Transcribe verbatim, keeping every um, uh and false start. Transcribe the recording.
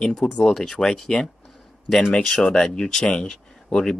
input voltage right here. Then make sure that you change or